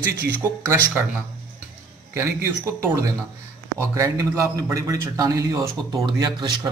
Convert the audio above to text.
किसी चीज़ को क्रश करना, यानी कि उसको तोड़ देना। और ग्राइंडिंग मतलब आपने बड़ी बड़ी चट्टानें ली और उसको तोड़ दिया, क्रश कर।